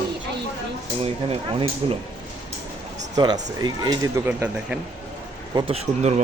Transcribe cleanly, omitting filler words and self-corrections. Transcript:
এবং এখানে অনেকগুলো স্তর আছে। এই যে দোকানটা দেখেন কত সুন্দর।